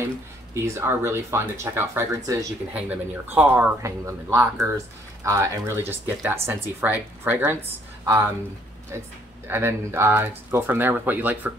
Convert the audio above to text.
These are really fun to check out fragrances. You can hang them in your car, hang them in lockers, and really just get that Scentsy fragrance. And then go from there with what you like for